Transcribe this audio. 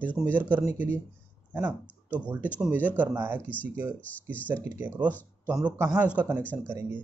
को मेजर करने के लिए, है ना। तो वोल्टेज को मेजर करना है किसी सर्किट के अक्रॉस, तो हम लोग कहाँ उसका कनेक्शन करेंगे?